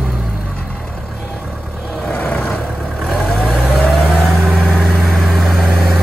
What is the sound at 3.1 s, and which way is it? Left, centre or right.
Vehicle, centre.